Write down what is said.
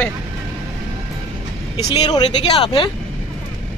इसलिए रो रहे थे क्या आप? हैं?